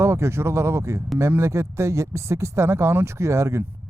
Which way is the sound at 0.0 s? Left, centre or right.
Right.